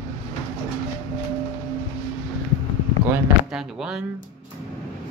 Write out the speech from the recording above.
Going back down to 1.